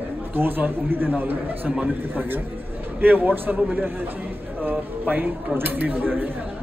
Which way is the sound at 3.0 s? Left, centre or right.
Right.